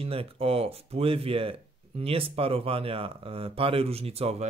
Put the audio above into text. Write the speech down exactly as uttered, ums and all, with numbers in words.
O wpływie niesparowania pary różnicowej.